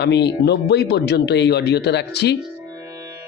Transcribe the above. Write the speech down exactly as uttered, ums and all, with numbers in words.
আমি নব্বই পর্যন্ত এই অডিওতে রাখছি।